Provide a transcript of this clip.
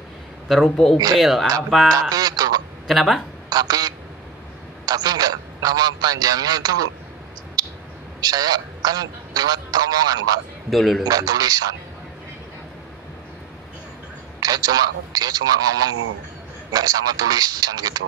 Kerupuk upil apa? Tapi itu, Pak. Kenapa? Tapi nggak, nama panjangnya itu saya kan lewat omongan, Pak. Dulu dulu. Nggak tulisan. Dia cuma ngomong nggak sama tulisan gitu.